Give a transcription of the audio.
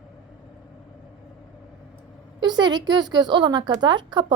Üzeri göz göz olana kadar kapatıyorum.